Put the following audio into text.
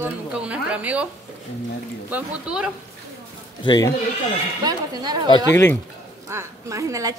Con nuestro amigo. Buen futuro. Sí. Buen cocinero. A Chiquilín. Ah, imagínate la.